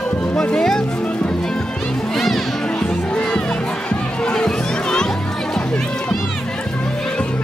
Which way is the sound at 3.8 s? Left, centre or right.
Centre.